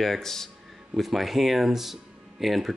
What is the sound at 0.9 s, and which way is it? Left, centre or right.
Speech, centre.